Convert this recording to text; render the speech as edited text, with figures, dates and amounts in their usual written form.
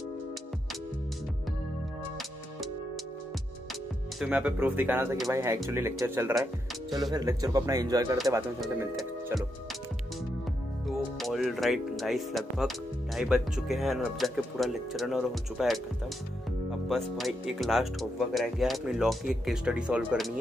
तो मैं यहाँ पे प्रूफ दिखाना था कि भाई एक्चुअली लेक्चर चल रहा है। चलो फिर लेक्चर को अपना एंजॉय करते हैं, बाद में चलते मिलते हैं। चलो तो all right guys, लगभग 2:30 बज चुके हैं और अब जाके पूरा लेक्चर और हो चुका है ख़त्म। अब बस भाई एक लास्ट होमवर्क रह गया है, अपनी लॉ की एक case study solve करनी है।